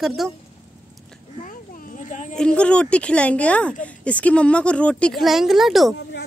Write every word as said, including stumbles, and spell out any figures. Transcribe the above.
कर दो। इनको रोटी खिलाएंगे। हाँ, इसकी मम्मा को रोटी खिलाएंगे लाडो।